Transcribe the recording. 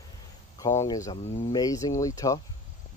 Kong is amazingly tough.